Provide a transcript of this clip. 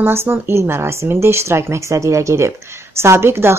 Anasının il mərasimində iştirak məqsədi ilə gedib. Sabiq Daxili.